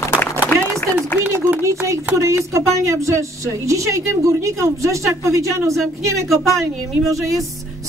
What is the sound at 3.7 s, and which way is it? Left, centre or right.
A woman's voice, right.